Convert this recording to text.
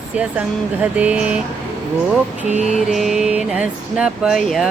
సంఘదే గోక్షీరేణ స్నపయ.